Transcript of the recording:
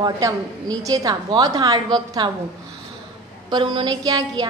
Bottom नीचे था, बहुत हार्ड वर्क था वो, पर उन्होंने क्या किया?